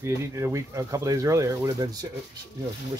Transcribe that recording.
If he had eaten it a couple days earlier, it would have been, more.